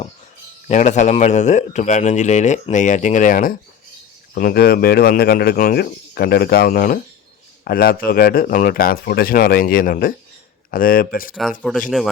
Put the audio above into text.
ഞങ്ങളുടെ സ്ഥലം വരുന്നത് ട്രിവാൻഡ്രം ജില്ലയിലെ നെയ്യാറ്റിൻകരയാണ്. അപ്പോൾ നിങ്ങൾക്ക് ബേഡ് വന്ന് കണ്ടെടുക്കണമെങ്കിൽ കണ്ടെടുക്കാവുന്നതാണ്. അല്ലാത്തവർക്കായിട്ട് നമ്മൾ ട്രാൻസ്പോർട്ടേഷനും അറേഞ്ച് ചെയ്യുന്നുണ്ട്. അത് പെറ്റ്സ് ട്രാൻസ്പോർട്ടേഷന്റെ.